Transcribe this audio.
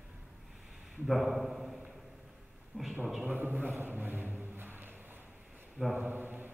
Da. Nu știu altceva, dacă dumneavoastră mai... Da.